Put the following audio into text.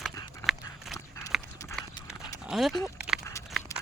I don't.